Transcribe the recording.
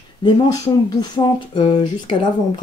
Les manches sont bouffantes jusqu'à l'avant-bras.